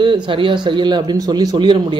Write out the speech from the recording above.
சரியாக செய்யலை அப்படின்னு சொல்லிட முடியாது.